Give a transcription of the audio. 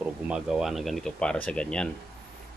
Gumagawa ng ganito para sa ganyan.